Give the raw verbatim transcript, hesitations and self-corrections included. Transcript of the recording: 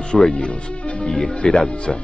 Sueños y esperanza.